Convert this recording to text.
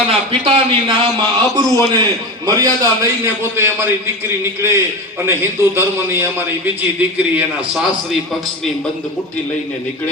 પિતાની નામ આબરૂ અને મર્યાદા લઈને પોતે અમારી દીકરી નીકળે અને હિન્દુ ધર્મની અમારી બીજી દીકરી એના સાસરી પક્ષની બંધ મુઠ્ઠી લઈને નીકળે.